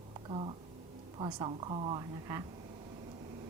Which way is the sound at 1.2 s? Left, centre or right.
Centre.